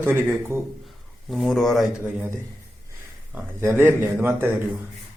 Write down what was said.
ತೊಳಿಬೇಕು. ಒಂದು 3 ವಾರ ಆಯಿತು ತೊಳೆಯದೆ. ಇದೆಲ್ಲ ಇರಲಿ, ಅದು ಮತ್ತೆ ತೊಳೆಯುವ.